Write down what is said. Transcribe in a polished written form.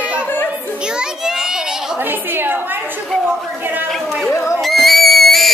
You like it? Let me see you. Why don't you go over and get out of the way?